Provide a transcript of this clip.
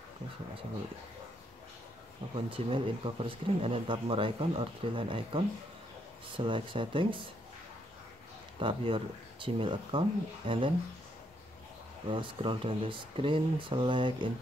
Open Gmail in cover screen and then tap more icon or three line icon, select settings, tap your Gmail account, and then scroll down the screen, select in.